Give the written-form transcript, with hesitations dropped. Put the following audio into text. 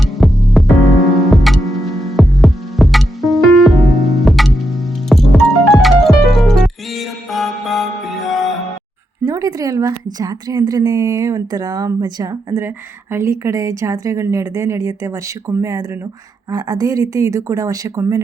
ನೋಡಿದ್ರಿ ಅಲ್ವಾ, ಜಾತ್ರೆ ಅಂದ್ರೇ ಒಂಥರ ಮಜಾ. ಅಂದರೆ ಹಳ್ಳಿ ಕಡೆ ಜಾತ್ರೆಗಳು ನಡೆದೇ ನಡೆಯುತ್ತೆ ವರ್ಷಕ್ಕೊಮ್ಮೆ ಆದ್ರೂ. ಅದೇ ರೀತಿ ಇದು ಕೂಡ ವರ್ಷಕ್ಕೊಮ್ಮೆ.